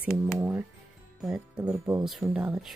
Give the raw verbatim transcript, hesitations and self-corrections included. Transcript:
See more, but the little bows from Dollar Tree.